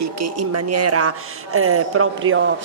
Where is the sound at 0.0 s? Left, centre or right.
Right.